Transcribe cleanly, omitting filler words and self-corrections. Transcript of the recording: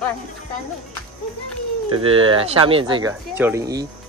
对对对，下面这个901。